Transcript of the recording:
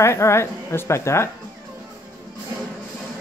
Alright. I respect that.